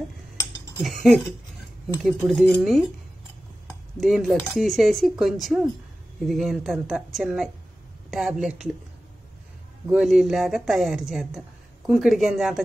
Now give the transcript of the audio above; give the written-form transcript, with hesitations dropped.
ఇంక ఇప్పుడు దీన్ని దీంట్లోకి తీసేసి కొంచెం ఇది ఇంతంత చిన్న ట్యాబ్లెట్లు గోళీలాగా తయారు చేద్దాం. కుంకుడు గింజ అంత.